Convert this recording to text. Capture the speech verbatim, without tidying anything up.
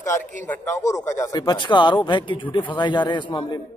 प्रकार की इन घटनाओं को रोका जा सकता है। विपक्ष का आरोप है कि झूठे फंसाए जा रहे हैं इस मामले में।